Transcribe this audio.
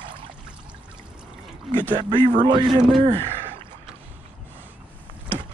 Get that beaver laid in there.